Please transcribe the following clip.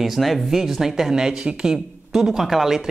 Né, vídeos na internet que tudo com aquela letra.